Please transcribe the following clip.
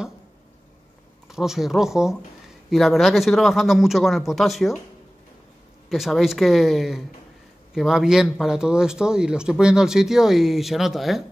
Rosa y rojo. Y la verdad que estoy trabajando mucho con el potasio, que sabéis que va bien para todo esto, y lo estoy poniendo al sitio y se nota, ¿eh?